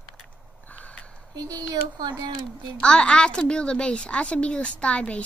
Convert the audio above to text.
You fall down? I have to build a base. I have to build a sky base.